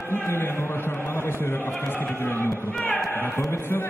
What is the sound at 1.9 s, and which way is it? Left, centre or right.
Music, left.